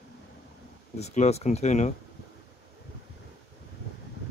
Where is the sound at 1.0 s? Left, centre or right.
Left.